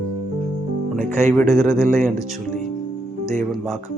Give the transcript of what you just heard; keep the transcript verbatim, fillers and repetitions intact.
உன்னை கைவிடுகிறதில்லை என்று சொல்லி தேவன் வாக்கு.